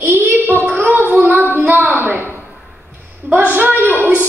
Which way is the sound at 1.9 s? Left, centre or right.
Right.